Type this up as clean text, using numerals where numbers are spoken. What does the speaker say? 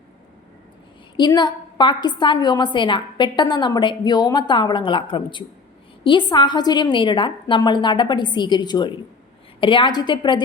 ഇന്ന് പാകിസ്ഥാൻ വ്യോമസേന പെട്ടെന്ന് നമ്മുടെ വ്യോമത്താവളങ്ങൾ ആക്രമിച്ചു. ഈ സാഹചര്യം നേരിടാൻ നമ്മൾ നടപടി സ്വീകരിച്ചു കഴിഞ്ഞു. രാജ്യത്തെ.